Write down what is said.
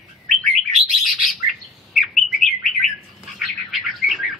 (no speech)